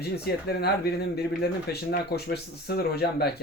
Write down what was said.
Cinsiyetlerin her birinin birbirlerinin peşinden koşmasıdır hocam belki.